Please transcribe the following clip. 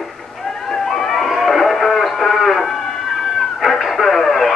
And that goes to Hicksville.